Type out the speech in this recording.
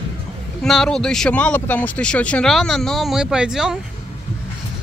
Народу еще мало, потому что еще очень рано, но мы пойдем.